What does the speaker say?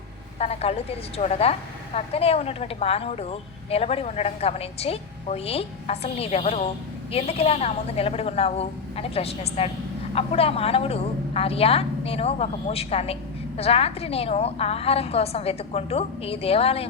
తన కళ్ళు తెరిచి చూడగా పక్కనే ఉన్నటువంటి మానవుడు నిలబడి ఉండడం గమనించి, పోయి అసలు నీవెవరు, ఎందుకిలా నా ముందు నిలబడి ఉన్నావు అని ప్రశ్నిస్తాడు. అప్పుడు ఆ మానవుడు, ఆర్యా, నేను ఒక మూషికాన్ని. రాత్రి నేను ఆహారం కోసం వెతుక్కుంటూ ఈ దేవాలయం